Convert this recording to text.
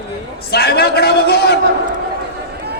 साहेबाकडे बघून.